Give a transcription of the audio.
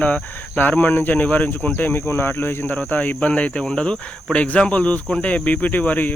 నారుమడి నుంచే నివారించుకుంటే మీకు నాట్లు వేసిన తర్వాత ఇబ్బంది అయితే ఉండదు. ఇప్పుడు ఎగ్జాంపుల్ చూసుకుంటే బీపీటీ వరి.